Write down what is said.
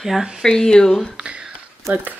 Yeah. For you. Look.